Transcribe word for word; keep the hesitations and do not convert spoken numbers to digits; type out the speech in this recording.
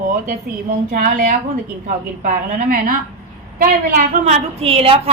จะสี่โมงเช้าแล้วคงจะกินข้าวกินปลากันแล้วนะแม่เนาะใกล้เวลาเข้ามาทุกทีแล้วค่ะ